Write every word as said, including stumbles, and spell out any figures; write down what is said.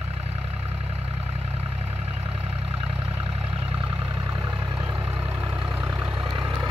(no speech)